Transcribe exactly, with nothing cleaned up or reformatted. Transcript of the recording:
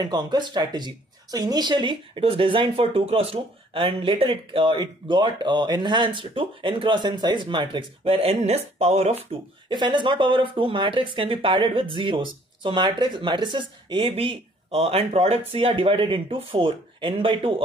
And conquer strategy. So initially it was designed for two cross two, and later it, uh, it got uh, enhanced to n cross n sized matrix, where n is power of two. If n is not power of two, matrix can be padded with zeros. So matrix matrices A, B uh, and product C are divided into four, n by two.